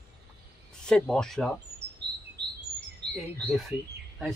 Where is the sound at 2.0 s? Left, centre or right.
Right.